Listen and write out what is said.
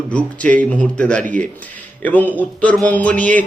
ঢুকছে এই মুহূর্তে দাঁড়িয়ে। এবং উত্তরবঙ্গ নিয়ে